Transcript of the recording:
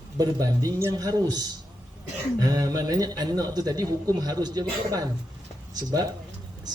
Berbanding yang harus. Ha, maknanya anak tu tadi hukum harus dia berkorban. Sebab.